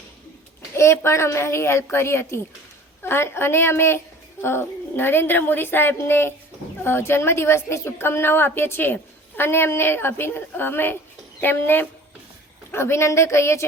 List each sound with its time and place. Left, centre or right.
0.8 s a woman's voice: left